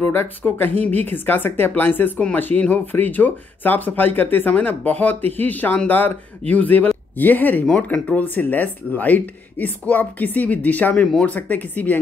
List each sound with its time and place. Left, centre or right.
0.0 s speech: left